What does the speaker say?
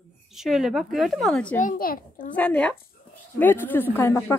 Şöyle bak, gördün mü halacığım? Ben de yaptım. Sen de yap. Böyle tutuyorsun kalemi, bak bak.